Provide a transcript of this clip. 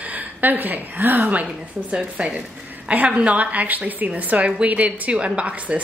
Okay, oh my goodness, I'm so excited. I have not actually seen this, so I waited to unbox this.